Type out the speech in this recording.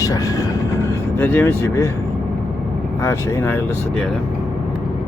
Dediğimiz gibi her şeyin hayırlısı diyelim.